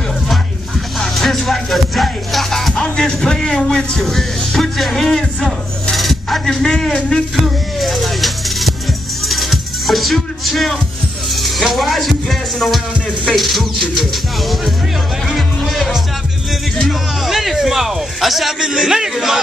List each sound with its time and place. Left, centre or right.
0.9 s music: centre
2.7 s music: centre
3.4 s a sound: centre
4.0 s music: centre
5.9 s a sound: centre
6.4 s a sound: centre
7.4 s music: centre
11.2 s speech: centre
13.3 s music: centre
17.2 s a man's voice: centre